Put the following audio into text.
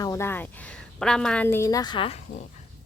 ได้ ประมาณนี้นะคะนี่